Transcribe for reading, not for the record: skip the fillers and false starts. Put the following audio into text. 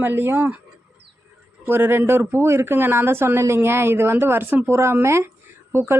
மல்லியும் ஒரு ரெண்டு ஒரு பூ இருக்குங்க. நான் தான் சொன்னேன் இல்லைங்க, இது வந்து வருஷம் பூராவுமே பூக்கள்.